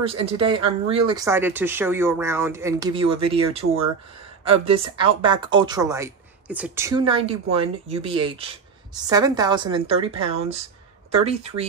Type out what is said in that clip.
And today I'm real excited to show you around and give you a video tour of this Outback Ultralite. It's a 291 UBH, 7,030 pounds, 33